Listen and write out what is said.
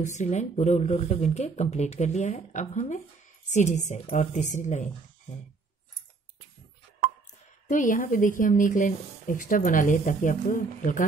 दूसरी लाइन पूरा उल्टा उल्टा बुन के कंप्लीट कर लिया है। अब हमें सीधी साइड और तीसरी लाइन है। तो यहाँ पे देखिए हमने एक लाइन एक्स्ट्रा बना लिया ताकि आपको हल्का।